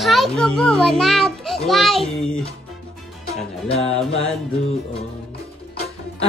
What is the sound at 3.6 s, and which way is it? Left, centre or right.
Music, centre.